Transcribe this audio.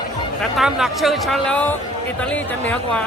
แต่ตามหลักชื่อชั้นแล้วอิตาลีจะเหนือกว่า